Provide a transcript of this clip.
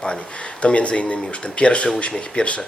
Pani. To między innymi już ten pierwszy uśmiech, pierwsze